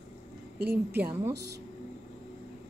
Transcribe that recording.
Limpiamos.